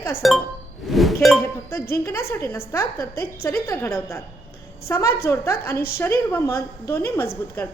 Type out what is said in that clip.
असावं. खेळ हे फक्त जिंकण्यासाठी नसतात, तर ते चरित्र घडवतात, समाज जोडतात आणि शरीर व मन दोन्ही मजबूत करतात.